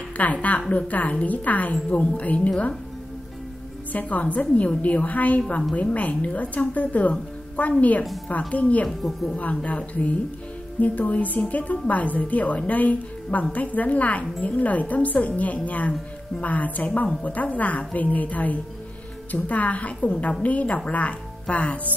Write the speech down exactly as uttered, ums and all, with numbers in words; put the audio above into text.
Cải tạo được cả Lý Tài vùng ấy nữa. Sẽ còn rất nhiều điều hay và mới mẻ nữa trong tư tưởng, quan niệm và kinh nghiệm của cụ Hoàng Đạo Thúy. Nhưng tôi xin kết thúc bài giới thiệu ở đây bằng cách dẫn lại những lời tâm sự nhẹ nhàng mà cháy bỏng của tác giả về người thầy. Chúng ta hãy cùng đọc đi đọc lại và